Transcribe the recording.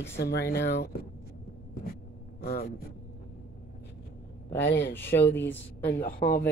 Them right now. But I didn't show these in the haul.